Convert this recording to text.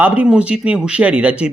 বাবরি মসজিদ নিয়ে হুঁশিয়ারি রাজ্যের।